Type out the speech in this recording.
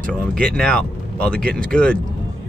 So I'm getting out while the getting's good.